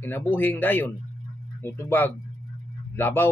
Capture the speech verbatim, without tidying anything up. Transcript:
Kinabuhing dayon? Motubag, labaw.